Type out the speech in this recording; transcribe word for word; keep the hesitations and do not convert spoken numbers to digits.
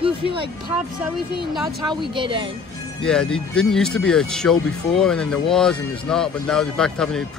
Goofy like pops everything, and that's how we get in. Yeah, there didn't used to be a show before, and then there was, and there's not, but now they're back to having a